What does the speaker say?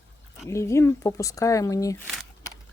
І він попускає мені.